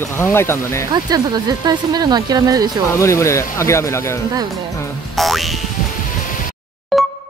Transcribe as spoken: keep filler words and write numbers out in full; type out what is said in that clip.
とか考えたんだね。ガッチャンただ絶対攻めるの諦めるでしょ。あ、無理無理、諦める諦める。だよね。うん。